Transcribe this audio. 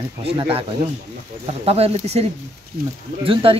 हामी खोस्न त आएको होइनौँ नि। तर तपाईँहरूले त्यसरी जुन तरिका।